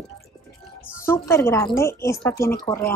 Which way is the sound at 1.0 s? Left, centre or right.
Centre.